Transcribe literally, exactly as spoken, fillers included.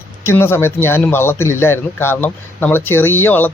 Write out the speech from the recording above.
ക്കുന്ന സമയത്ത് ഞാനും വള്ളത്തിലില്ലായിരുന്നു. കാരണം നമ്മൾ ചെറിയ വള്ളത്തിൽ.